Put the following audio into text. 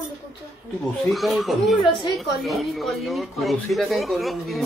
ତୁ ରୋଷେଇ କାହିଁ ମୁଁ ରୋଷେଇ କଲିନି, କଲିନି। ତୁ ରୋଷେଇଟା କାହିଁ କରିନୁ? ମୁଁ କିଛି।